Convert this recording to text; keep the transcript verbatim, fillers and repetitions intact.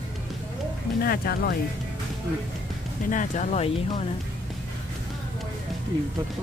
ไม่น่าจะอร่อย ไม่น่าจะอร่อยยี่ห้อนะ อืม